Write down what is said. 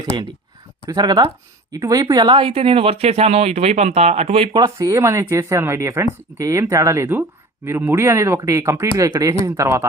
చేయండి. చూసారు కదా, ఇటువైపు ఎలా అయితే నేను వర్క్ చేశానో ఇటువైపు అంతా అటువైపు కూడా సేమ్ అనేది చేశాను my dear friends. ఇంకేం తేడా లేదు. మీరు ముడి అనేది ఒకటి కంప్లీట్గా ఇక్కడ వేసేసిన తర్వాత.